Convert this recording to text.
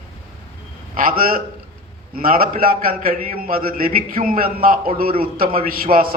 അത് നടപ്പിലാക്കാൻ കഴിയും, അത് ലഭിക്കും എന്ന ഉള്ളൊരു ഉത്തമ വിശ്വാസം.